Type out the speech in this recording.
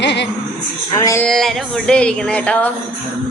നമ്മളെല്ലാരും ഫുഡ് കഴിക്കണം കേട്ടോ.